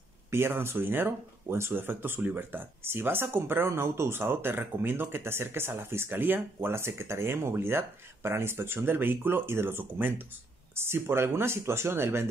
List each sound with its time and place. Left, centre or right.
0.3 s speech: right